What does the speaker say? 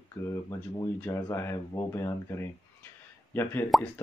मजमूई जायज़ा है वो बयान करें, या फिर इस।